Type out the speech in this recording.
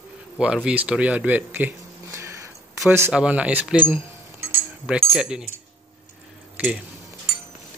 ORV Historia Duet. Okay. First, abang nak explain bracket dia ni. Okay.